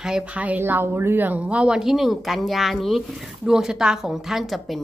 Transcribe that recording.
ให้ไพ่เล่าเรื่องว่าวันที่1กันยานี้ ดวงชะตาของท่านจะเป็น